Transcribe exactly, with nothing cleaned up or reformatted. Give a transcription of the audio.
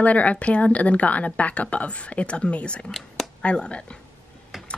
Highlighter I've panned and then gotten a backup of. It's amazing. I love it.